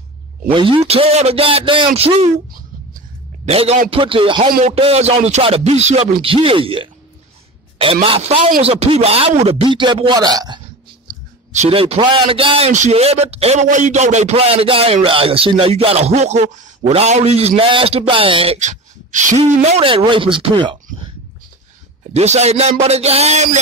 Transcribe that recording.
When you tell the goddamn truth, they gonna put the homo thugs on to try to beat you up and kill you. And my phone was a people, I would have beat that boy up. See, they playing the game. See, everywhere you go, they playing the game right here. See, now you got a hooker with all these nasty bags. She know that rapist pimp. This ain't nothing but a game.